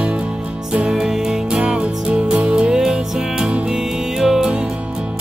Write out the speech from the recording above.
Staring out to the hills and beyond.